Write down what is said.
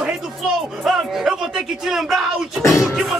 Rei do flow, eu vou ter que te lembrar o título que você.